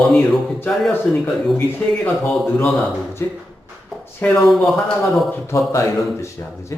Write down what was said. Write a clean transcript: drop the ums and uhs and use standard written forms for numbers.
원이 이렇게 잘렸으니까 여기 세 개가 더 늘어나고, 그지? 새로운 거 하나가 더 붙었다 이런 뜻이야, 그지?